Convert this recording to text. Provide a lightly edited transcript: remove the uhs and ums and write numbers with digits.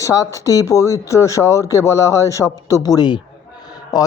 সাতটি পবিত্র শহরকে বলা হয় সপ্তপুরী।